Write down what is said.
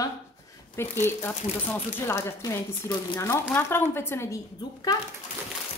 perché appunto sono surgelati, altrimenti si rovinano. Un'altra confezione di zucca.